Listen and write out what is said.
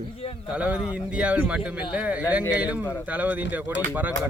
தளபதி இந்தியாவில் மட்டுமில்லை, இலங்கையிலும் தளபதியின் கொடி பறக்கணும்.